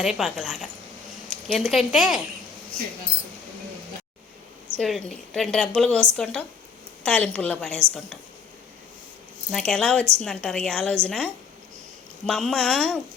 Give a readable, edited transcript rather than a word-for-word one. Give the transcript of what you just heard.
కరివేపాకులాగా. ఎందుకంటే చూడండి, రెండు రెబ్బలు కోసుకుంటాం, తాలింపుల్లో పడేసుకుంటాం. నాకు ఎలా వచ్చిందంటారు ఈ ఆలోచన? మా అమ్మ.